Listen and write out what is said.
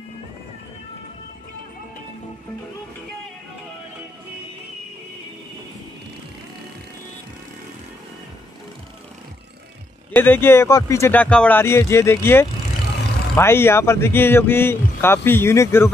ये देखिए एक और पीछे डाका बढ़ा रही है। ये देखिए भाई यहाँ पर देखिए जो कि काफी यूनिक ग्रुप।